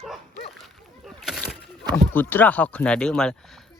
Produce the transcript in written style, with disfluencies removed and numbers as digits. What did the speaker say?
કૂતરા હક ના દે મારે.